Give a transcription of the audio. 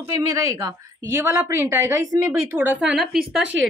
रुपए में रहेगा। ये वाला प्रिंट आएगा इसमें भाई, थोड़ा सा है ना पिस्ता शेड।